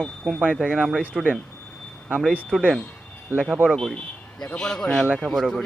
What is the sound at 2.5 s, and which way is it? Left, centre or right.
Speech, centre.